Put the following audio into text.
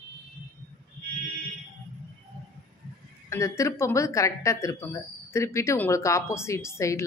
அந்த திருப்பும்போது கரெக்டாக திருப்புங்க. திருப்பிட்டு உங்களுக்கு ஆப்போசிட் சைடில்.